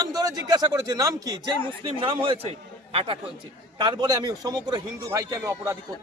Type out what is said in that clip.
ধরে জিজ্ঞাসা করেছে নাম কি, যে মুসলিম নাম হয়েছে অ্যাটাক হয়েছে, তার বলে আমি সমগ্র হিন্দু ভাইকে আমি অপরাধী করতে।